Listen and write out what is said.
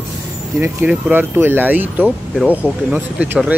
Quieres probar tu heladito, pero ojo que no se te chorree.